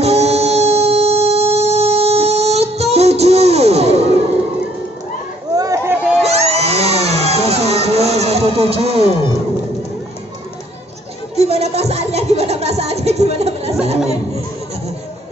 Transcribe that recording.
7. 0217. Gimana perasaannya? Gimana perasaannya? Gimana perasaannya?